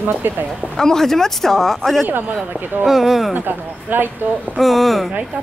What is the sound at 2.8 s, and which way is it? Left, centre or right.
Speech, centre.